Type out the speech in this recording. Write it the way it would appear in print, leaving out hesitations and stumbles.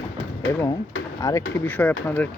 এবং আরেকটি বিষয় আপনাদেরকে।